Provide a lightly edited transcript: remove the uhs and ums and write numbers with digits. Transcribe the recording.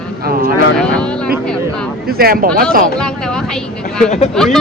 อ๋อแล้วนะครับ ลังแถมลัง พี่แซมบอกว่าสอง ลังแต่ว่าใครอีกหนึ่งลัง อุ๊ย